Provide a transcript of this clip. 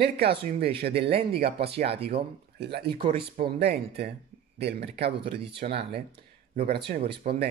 Nel caso invece dell'handicap asiatico, il corrispondente del mercato tradizionale, l'operazione corrispondente.